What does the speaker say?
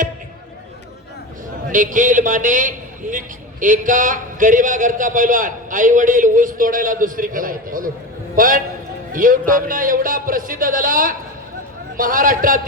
निखिल माने एका गरीबा घरचा पैलवान, आई वडील ऊस तोडायला दुसरीकडे आहेत. पण युट्यूब ना एवढा प्रसिद्ध झाला महाराष्ट्रात.